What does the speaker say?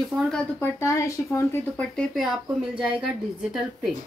Chiffon का दुपट्टा है, chiffon के दुपट्टे पे आपको मिल जाएगा डिजिटल प्रिंट।